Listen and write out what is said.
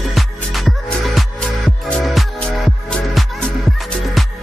(no speech)